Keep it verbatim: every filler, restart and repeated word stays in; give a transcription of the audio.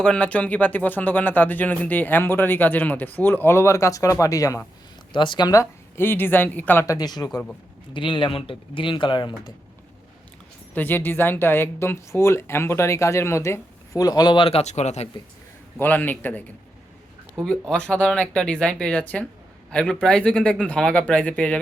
করেন না, চমকি পাতি পছন্দ করেন না, তাদের জন্য কিন্তু এই এম্ব্রয়ডারি কাজের মধ্যে ফুল অল ওভার কাজ করা পাটি জামা। তো আজকে আমরা এই ডিজাইন, এই কালারটা দিয়ে শুরু করব, green lemon green কালারের মধ্যে। তো যে ডিজাইনটা একদম ফুল এম্ব্রয়ডারি কাজের মধ্যে ফুল অল ওভার কাজ করা থাকবে। গলার নেকটা দেখেন, খুবই অসাধারণ একটা ডিজাইন পেয়ে যাচ্ছেন। আর এগুলো প্রাইসও কিন্তু একদম ধামাকা প্রাইসে পেয়ে যাবেন।